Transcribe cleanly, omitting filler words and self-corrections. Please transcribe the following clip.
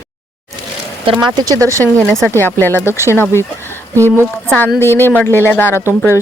तर मातेचे दर्शन घेण्यासाठी आपल्याला दक्षिणाभिमुख चांदीने मढलेल्या दारातून प्रवेश.